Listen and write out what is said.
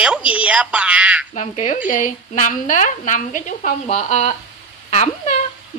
Kiểu gì ạ bà? Nằm kiểu gì? Nằm đó, nằm cái chú không bợ ẩm đó.